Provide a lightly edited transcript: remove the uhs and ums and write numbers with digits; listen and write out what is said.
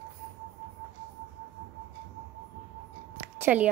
चलिए।